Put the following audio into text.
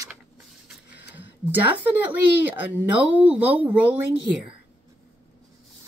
Definitely no low rolling here.